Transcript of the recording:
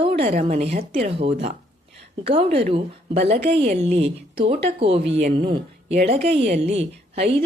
ಗೌಡರ ಮನೆ ಹತ್ತಿರ ಹೋದ. ಗೌಡರು ಬಲಗೈಯಲ್ಲಿ ತೋಟಕೋವಿಯನ್ನು, ಎಡಗೈಯಲ್ಲಿ 5.